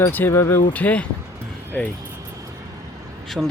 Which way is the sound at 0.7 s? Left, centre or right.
Centre.